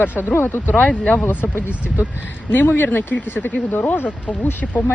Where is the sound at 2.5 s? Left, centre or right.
Left.